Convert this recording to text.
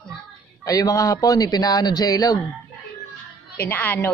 Ay, yung mga Hapon, ipinaanod sa ilog. Pinaanod.